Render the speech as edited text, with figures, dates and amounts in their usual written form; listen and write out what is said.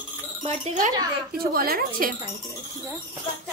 Birthday girl, কিছু বলার আছে?